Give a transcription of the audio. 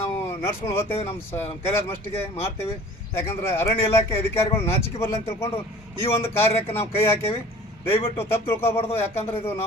ನಾವು ನಡ್ಸ್ಕೊಂಡು ಹೋಗ್ತೇವೆ, ನಮ್ಮ ಕೈಲಾದ ಮಟ್ಟಿಗೆ ಮಾಡ್ತೇವೆ. ಯಾಕಂದ್ರೆ ಅರಣ್ಯ ಇಲಾಖೆ ಅಧಿಕಾರಿಗಳು ನಾಚಿಕೆ ಬರಲಿ ಅಂತ ತಿಳ್ಕೊಂಡು ಈ ಒಂದು ಕಾರ್ಯಕ್ಕೆ ನಾವು ಕೈ ಹಾಕೇವಿ. ದಯವಿಟ್ಟು ತಪ್ಪು ತಿಳ್ಕೊಬಾರ್ದು. ಯಾಕಂದ್ರೆ ಇದು ನಾವು.